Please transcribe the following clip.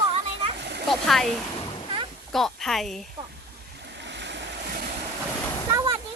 เกาะอะไรนะ เกาะไผ่ เกาะไผ่ สวัสดี